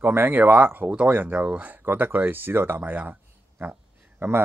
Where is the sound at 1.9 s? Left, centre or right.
Right.